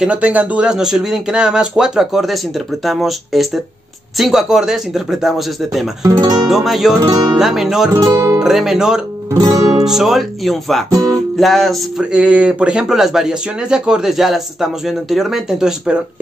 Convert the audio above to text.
Que no tengan dudas, no se olviden que nada más 4 acordes interpretamos 5 acordes interpretamos este tema. Do mayor, la menor, re menor, sol y un fa. Por ejemplo, las variaciones de acordes ya las estamos viendo anteriormente, entonces